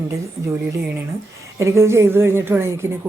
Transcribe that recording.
എന്റെ ജോലിയുടെ ചെയ്യണേണ്. എനിക്കത് ചെയ്ത് കഴിഞ്ഞിട്ട് വേണം എനിക്കിനി.